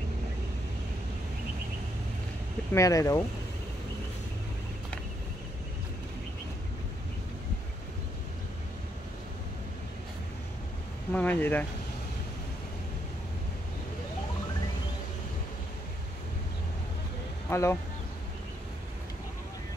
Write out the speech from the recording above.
Me đầy đủ. Máy gì đây? Alo.